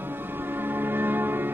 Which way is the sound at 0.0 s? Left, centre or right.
Right.